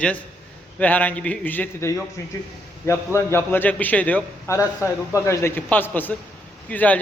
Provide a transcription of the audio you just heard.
Ve herhangi bir ücreti de yok çünkü yapılacak bir şey de yok. Araç sahibi bagajdaki paspası güzelce.